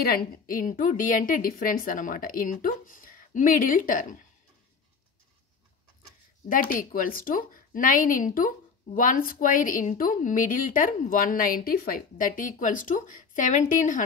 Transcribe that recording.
Into D అంటే difference అనమాట, into middle term, that equals to 9 into 1 square into middle term 195, that equals to 17.